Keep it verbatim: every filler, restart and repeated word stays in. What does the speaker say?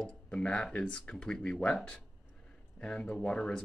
The mat is completely wet and the water reservoir.